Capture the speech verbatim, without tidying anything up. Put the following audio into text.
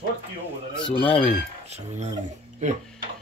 Tsunami. Tsunami.